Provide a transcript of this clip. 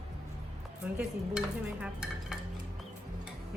เหมือนแกสีบูใช่ไหมครับ